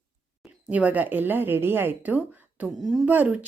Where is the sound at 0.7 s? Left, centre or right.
Right.